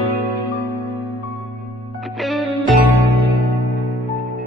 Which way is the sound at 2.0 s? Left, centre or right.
Centre.